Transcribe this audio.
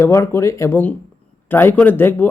ব্যবহার করে এবং ট্রাই করে দেখব।